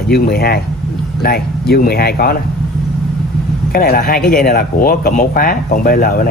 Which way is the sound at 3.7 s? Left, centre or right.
Left.